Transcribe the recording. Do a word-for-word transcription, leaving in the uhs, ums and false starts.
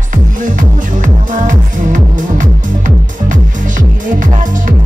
Sous le temps joue la maison. Chez les.